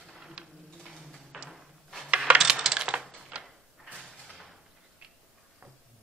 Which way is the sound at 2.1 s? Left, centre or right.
Right.